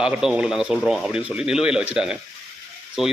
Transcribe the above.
ஆகட்டும், உங்களுக்கு நாங்கள் சொல்கிறோம் அப்படின்னு சொல்லி நிலுவையில் வச்சுட்டாங்க. ஸோ.